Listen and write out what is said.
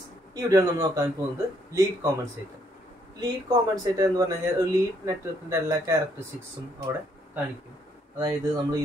ഈ വീഡിയോയിൽ നമ്മൾ നോക്കാൻ പോകുന്നത് lead compensator. Lead compensator എന്ന് പറഞ്ഞു കഴിഞ്ഞാൽ ഒരു ലീഡ് നെറ്റ്വർക്കിന്റെ എല്ലാ ക്യാരക്ടറിസ്റ്റിക്സും അവിടെ കാണിക്കും. അതായത് നമ്മൾ